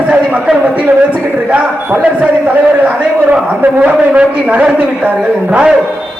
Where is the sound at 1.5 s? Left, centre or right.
Right.